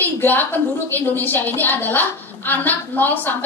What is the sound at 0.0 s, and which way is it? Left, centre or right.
A woman's voice, left.